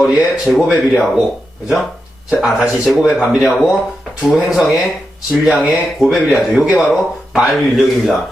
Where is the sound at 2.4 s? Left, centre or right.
Centre.